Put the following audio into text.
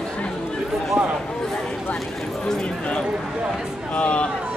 Including.